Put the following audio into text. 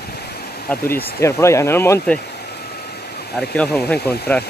A turistear por allá en el monte. A ver qué nos vamos a encontrar.